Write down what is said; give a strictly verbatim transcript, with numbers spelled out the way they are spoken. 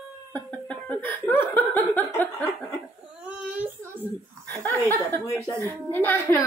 Nana.